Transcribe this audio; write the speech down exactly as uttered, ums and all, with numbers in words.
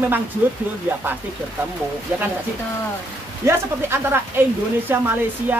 Memang jodoh ya pasti bertemu, ya kan Iya, Kak sih? Betul. Ya seperti antara Indonesia Malaysia.